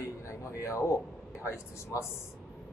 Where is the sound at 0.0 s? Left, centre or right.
Left.